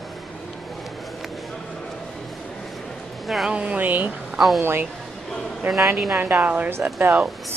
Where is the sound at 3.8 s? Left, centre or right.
Right.